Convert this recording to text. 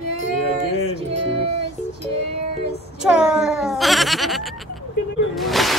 Cheers! Cheers! Cheers! Cheers!